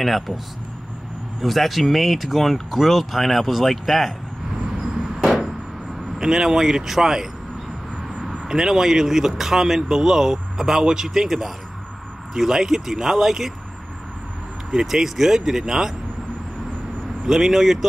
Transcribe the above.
Pineapples. It was actually made to go on grilled pineapples like that. And then I want you to try it. And then I want you to leave a comment below about what you think about it. Do you like it? Do you not like it? Did it taste good? Did it not? Let me know your thoughts.